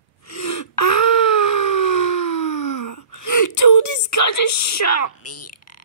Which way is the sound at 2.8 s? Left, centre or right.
Left.